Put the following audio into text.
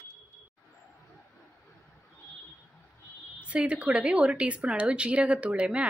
so இது கூடவே 1 teaspoon அளவு ஜீரகத்தூளையுமே